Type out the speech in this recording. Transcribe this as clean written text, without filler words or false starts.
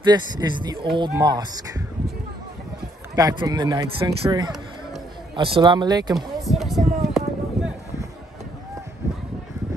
This is the old mosque back from the 9th century. Assalamu alaikum.